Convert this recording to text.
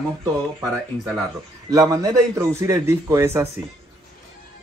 Todo para instalarlo. La manera de introducir el disco es así.